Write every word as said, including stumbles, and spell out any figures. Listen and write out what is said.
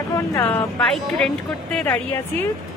এখন bike rent করতে দাঁড়িয়ে আছি।